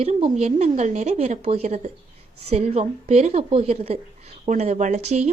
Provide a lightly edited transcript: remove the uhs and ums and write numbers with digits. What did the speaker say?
விரும்பும் எண்ணங்கள் நிறைவேறப் போகிறது. செல்வம் பெருகப் போகிறது. உனது வளர்ச்சியையும்.